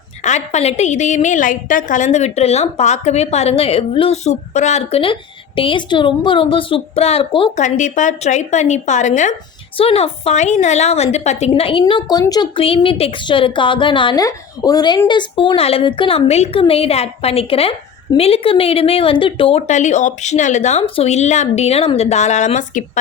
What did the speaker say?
Add பண்ணிவிட்டு இதையுமே லைட்டாக கலந்து விட்டுடலாம். பார்க்கவே பாருங்கள் எவ்வளோ சூப்பராக இருக்குன்னு. டேஸ்ட்டு ரொம்ப ரொம்ப சூப்பராக இருக்கும். கண்டிப்பாக ட்ரை பண்ணி பாருங்கள். ஸோ நான் ஃபைனலாக வந்து பார்த்திங்கன்னா இன்னும் கொஞ்சம் க்ரீமி டெக்ஸ்டருக்காக நான் ஒரு 2 ஸ்பூன் அளவுக்கு நான் milk maid add பண்ணிக்கிறேன். மில்க் மெய்டுமே வந்து டோட்டலி ஆப்ஷனல் தான். ஸோ இல்லை அப்படின்னா நம்ம தாராளமாக ஸ்கிப்.